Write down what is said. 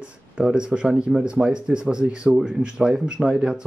Da das wahrscheinlich immer das meiste ist, was ich so in Streifen schneide, hat